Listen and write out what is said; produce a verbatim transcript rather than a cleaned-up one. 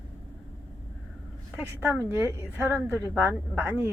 택시 타면 예, 사람들이 많, 많이.